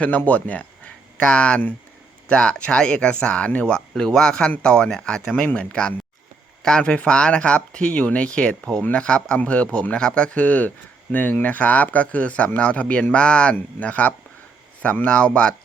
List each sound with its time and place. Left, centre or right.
0.3 s speech: left
1.2 s speech: left
3.8 s speech: centre